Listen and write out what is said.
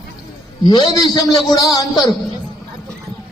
ఏ విషయంలో కూడా అంటారు.